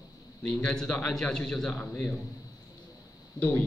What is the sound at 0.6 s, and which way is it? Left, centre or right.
A man's voice, centre.